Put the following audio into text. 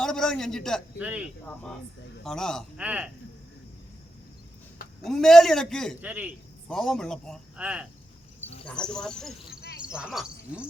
அனுப்புறாங்க செஞ்சிட்ட. சரி. ஆனா உண்மையில எனக்கு சரி. கோபம் இல்லப்பா. அது வார்த்தை. ஆமா. ம்?